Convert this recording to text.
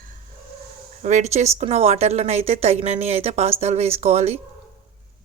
వేడి చేసుకున్న వాటర్లోనైతే తగినన్ని అయితే పాస్తాలు వేసుకోవాలి.